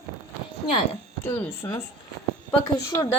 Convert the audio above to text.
Yani görüyorsunuz. Bakın şurada.